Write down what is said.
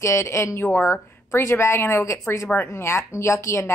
good in your freezer bag, and it'll get freezer burnt and yucky and